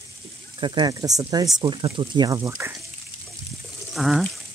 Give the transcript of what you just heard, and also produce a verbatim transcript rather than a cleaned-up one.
Какая красота и сколько тут яблок. А?